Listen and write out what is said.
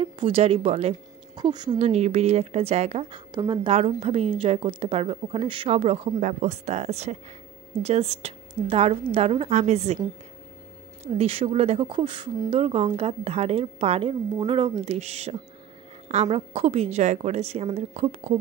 পূজারি বলে। খুব সুন্দর নিরিবিলি একটা জায়গা, তোমরা দারুণভাবে এনজয় করতে পারবে। ওখানে সব রকম ব্যবস্থা আছে, জাস্ট দারুণ দারুণ আমেজিং দৃশ্যগুলো দেখো, খুব সুন্দর গঙ্গার ধারের পাড়ের মনোরম দৃশ্য। আমরা খুব এনজয় করেছি, আমাদের খুব খুব।